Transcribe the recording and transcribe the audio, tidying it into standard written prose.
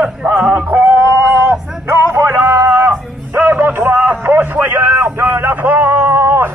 Macron, nous voilà devant toi, fossoyeur de la France.